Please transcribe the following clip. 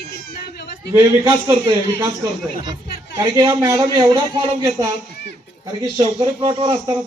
विकास करतोय, विकास करतोय. कारण की या मॅडम एवढा फॉलोअप घेतात, कारण की शवकरी प्लॉटवर असताना.